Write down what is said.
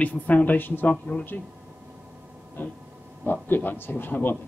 From Foundations Archaeology? No? Well, good, I can say what I want then.